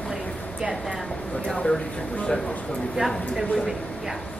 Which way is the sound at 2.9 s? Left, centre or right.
Centre.